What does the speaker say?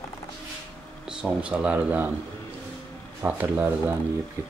Somsalardan, patirlaridan yeb.